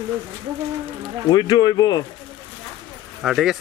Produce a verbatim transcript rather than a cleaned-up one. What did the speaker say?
Withdraw হইব। হ্যাঁ, ঠিক আছে।